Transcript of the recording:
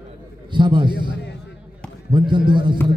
शाबाश। मंचल द्वारा।